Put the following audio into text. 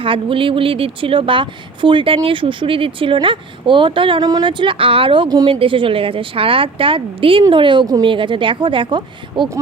হাত বুলিয়ে বুলিয়ে দিচ্ছিলো বা ফুলটা নিয়ে সুড়সুড়ি দিচ্ছিলো না, ও তো যেন মনে হচ্ছিলো আরও ঘুমের দেশে চলে গেছে। সারাটা দিন ধরে ও ঘুমিয়ে গেছে। দেখো দেখো ও।